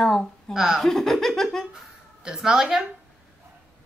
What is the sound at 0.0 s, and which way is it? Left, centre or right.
Speech, centre.